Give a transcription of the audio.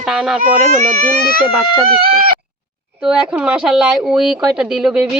আনার পরে হলো ডিম দিছে, বাচ্চা দিছে। তো এখন মাশাআল্লাহ ওই কয়টা দিল বেবি।